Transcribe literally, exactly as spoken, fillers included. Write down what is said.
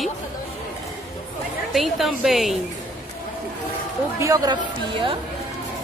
Tem também o Biografia.